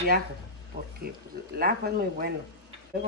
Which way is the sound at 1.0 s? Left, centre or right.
Right.